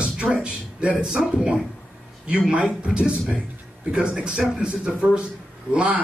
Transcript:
Stretch that at some point you might participate, because acceptance is the first line.